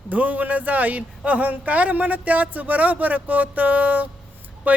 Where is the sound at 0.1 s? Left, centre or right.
Right.